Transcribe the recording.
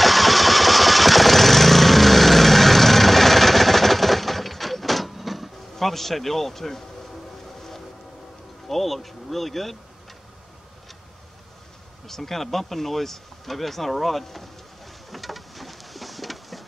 Probably should check the oil too. Oil looks really good. There's some kind of bumping noise. Maybe that's not a rod.